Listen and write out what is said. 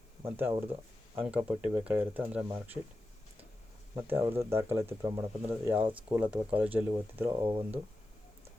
ಮತ್ತು ಅವ್ರದ್ದು ಅಂಕಪಟ್ಟಿ ಬೇಕಾಗಿರುತ್ತೆ, ಅಂದರೆ ಮಾರ್ಕ್ಶೀಟ್. ಮತ್ತು ಅವ್ರದ್ದು ದಾಖಲಾತಿ ಪ್ರಮಾಣ ಪತ್ರ, ಅಂದರೆ ಯಾವ ಸ್ಕೂಲ್ ಅಥವಾ ಕಾಲೇಜಲ್ಲಿ ಓದ್ತಿದ್ರೋ ಆ ಒಂದು.